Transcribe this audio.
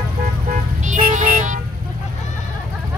(no speech)